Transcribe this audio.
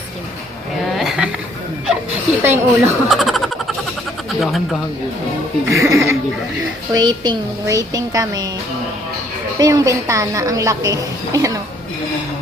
Ayan. Kita yung ulo. Dahan-dahan gutom. Tigil-tigil, di ba? Waiting, waiting kami. Ito yung bintana, ang laki. Ayan o.